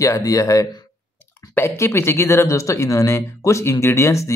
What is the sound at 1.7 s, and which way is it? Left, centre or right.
Speech, left.